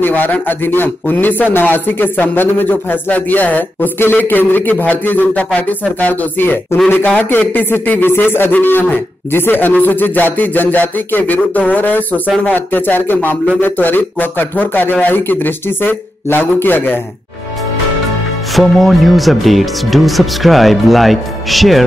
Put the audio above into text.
निवारण अधिनियम 1989 के संबंध में जो फैसला दिया है, उसके लिए केंद्र की भारतीय जनता पार्टी सरकार दोषी है। उन्होंने कहा कि एट्रोसिटी विशेष अधिनियम है, जिसे अनुसूचित जाति जनजाति के विरुद्ध हो रहे शोषण व अत्याचार के मामलों में त्वरित व कठोर कार्यवाही की दृष्टि से लागू किया गया है। For more news updates, do subscribe, like, share.